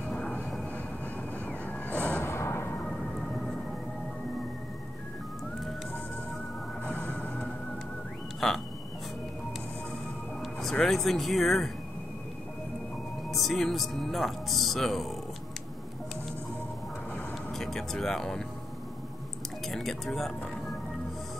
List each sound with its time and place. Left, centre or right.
0.0 s music: centre
1.9 s music: centre
2.2 s music: left
2.9 s music: centre
6.8 s music: centre
8.4 s frog: centre
10.4 s a sound: centre
10.9 s speech: centre
13.3 s speech: centre
17.5 s speech: centre
19.7 s speech: centre